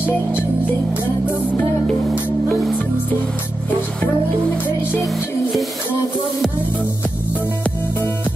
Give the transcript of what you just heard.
Shake Tuesday. Club going hard on Tuesday. Got your girl in the curtain shake Tuesday. Club going hard.